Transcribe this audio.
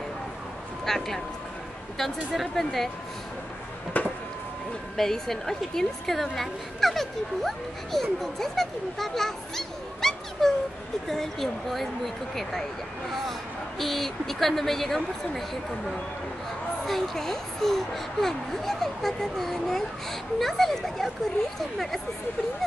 Ah, claro. Entonces de repente me dicen: "Oye, tienes que doblar a Betty Boop". Y entonces Betty Boop habla así, Betty Boop. Y todo el tiempo es muy coqueta ella. Y cuando me llega un personaje como: "Soy Daisy, la novia del pato Donald. No se les vaya a ocurrir llamar a su sobrino".